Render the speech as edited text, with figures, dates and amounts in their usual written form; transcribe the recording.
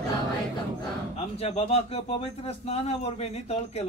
आमच्या बाबाक पवित्र स्नाना वरवीं नितळ केलो.